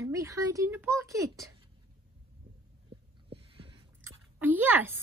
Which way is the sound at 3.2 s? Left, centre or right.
Centre.